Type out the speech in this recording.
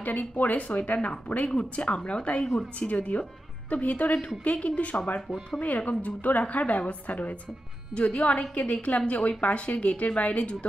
পরে সোয়েটার না পরেই ঘুরছে, আমরাও তাই ঘুরছি যদিও। তো ভেতরে ঢুকেই কিন্তু সবার প্রথমে এরকম জুতো রাখার ব্যবস্থা রয়েছে। যদিও অনেককে দেখলাম যে ওই পাশের গেটের বাইরে জুতো।